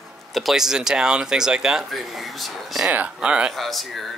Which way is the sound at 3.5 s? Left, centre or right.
Centre.